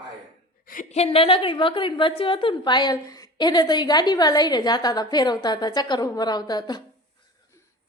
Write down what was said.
એ નાનકડી બકરીનું બચ્ચું હતું ને પાયલ, એને તો એ ગાડીમાં લઈને જતા હતા, ફેરવતા હતા, ચક્કર મરાવતા હતા.